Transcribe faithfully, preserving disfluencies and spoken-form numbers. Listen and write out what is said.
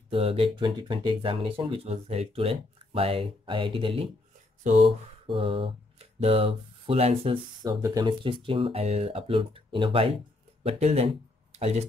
The GATE twenty twenty examination, which was held today by I I T Delhi. So uh, the full answers of the chemistry stream I'll upload in a while, but till then I'll just